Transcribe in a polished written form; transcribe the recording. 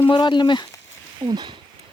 Моральними. Он.